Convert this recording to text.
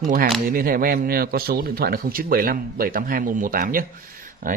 Mua hàng thì liên hệ với em có số điện thoại là 0975 782 118 nhé. Đấy.